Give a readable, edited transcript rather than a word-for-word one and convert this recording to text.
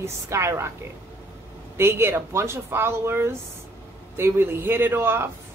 Skyrocket. They get a bunch of followers. They really hit it off.